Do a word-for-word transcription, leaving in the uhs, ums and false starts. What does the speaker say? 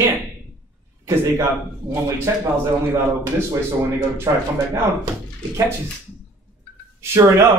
Can't, because they got one-way check valves that only allowed to open this way, so when they go to try to come back down, it catches. Sure enough.